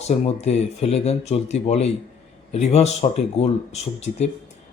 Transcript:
মধ্যে ফেলে দেন। চলতি বলেই রিভার্স শটে গোল সুখজিতের।